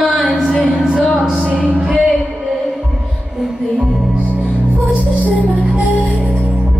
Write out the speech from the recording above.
Mind's intoxicated with these voices in my head.